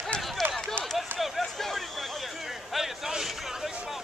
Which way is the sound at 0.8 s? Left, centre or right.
Right.